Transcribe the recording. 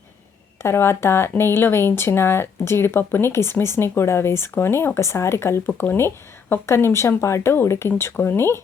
తర్వాత నెయ్యిలో వేయించిన జీడిపప్పుని, కిస్మిస్ని కూడా వేసుకొని ఒకసారి కలుపుకొని ఒక్క నిమిషం పాటు ఉడికించుకొని.